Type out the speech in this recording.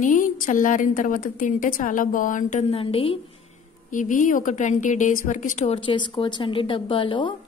చల్లారిన తర్వాత తింటే చాలా బాగుంటుందండి. ఇవి ఒక 20 డేస్ వరకు స్టోర్ చేసుకోవచ్చండి డబ్బాలో.